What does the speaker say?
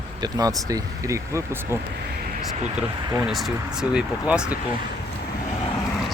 15 рік випуску. Скутер повністю цілий по пластику.